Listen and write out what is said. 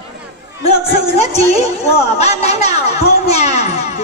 Được sự nhất trí của ban lãnh đạo thôn nhà.